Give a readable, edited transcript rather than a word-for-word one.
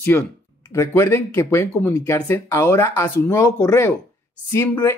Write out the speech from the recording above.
Recuerden que pueden comunicarse ahora a su nuevo correo, simre.